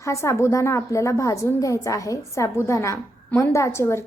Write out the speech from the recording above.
हा साबुदाणा आपल्याला भाजून घ्यायचा आहे. साबुदाणा मंद आचेवर.